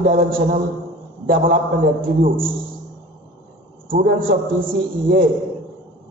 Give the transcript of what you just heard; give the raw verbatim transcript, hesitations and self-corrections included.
Dimensional development attributes. Students of T C E A.